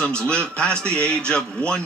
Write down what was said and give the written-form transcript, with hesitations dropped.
Live past the age of 1